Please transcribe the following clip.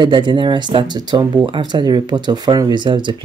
That the naira start to tumble after the report of foreign reserves.